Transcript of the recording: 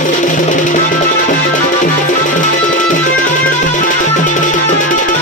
(no speech)